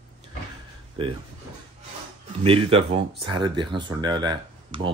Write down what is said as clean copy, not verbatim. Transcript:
تے میری طرفوں سارے دیکھنے سننے والے بہوں۔